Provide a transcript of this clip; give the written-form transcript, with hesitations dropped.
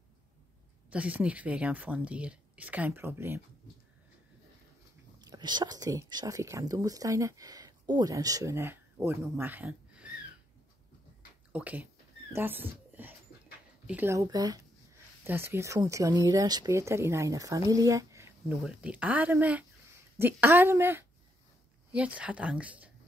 Das ist nicht wegen von dir, ist kein Problem. Aber Schatzi, Schafikam, du musst deine Ohren schöne Ordnung machen. Okay, ich glaube, das wird funktionieren später in einer Familie. Nur die Arme jetzt hat Angst.